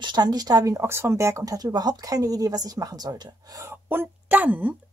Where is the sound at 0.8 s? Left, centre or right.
Right.